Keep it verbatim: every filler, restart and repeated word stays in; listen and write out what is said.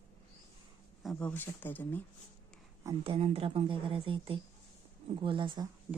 बघू शकताय तुम्ही. आणि त्यानंतर आपण काय करायचं, इथे गोल असा.